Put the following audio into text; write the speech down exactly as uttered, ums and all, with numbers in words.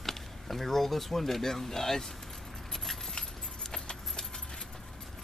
Let me roll this window down, guys.